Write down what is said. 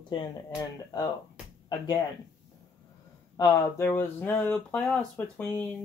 10-0 again. There was no playoffs between